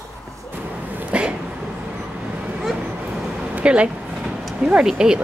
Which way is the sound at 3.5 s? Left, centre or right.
Right.